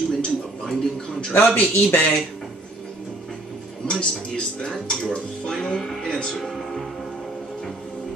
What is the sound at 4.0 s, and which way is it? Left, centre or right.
Speech, left.